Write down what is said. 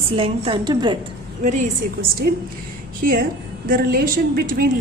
Length and breadth. Very easy question. Here the relation between